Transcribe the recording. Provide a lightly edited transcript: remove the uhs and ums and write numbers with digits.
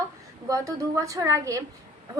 গত 2 বছর আগে।